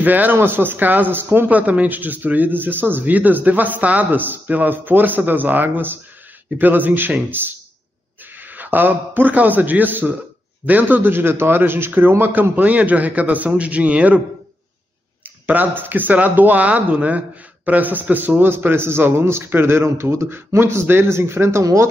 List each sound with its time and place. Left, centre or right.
0.0 s a man's voice: right
15.2 s a man's voice: right